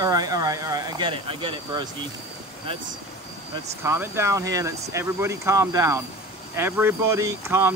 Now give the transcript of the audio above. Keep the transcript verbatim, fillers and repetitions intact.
All right, all right, all right. I get it. I get it, broski. Let's, let's calm it down here. Let's everybody calm down. Everybody calm.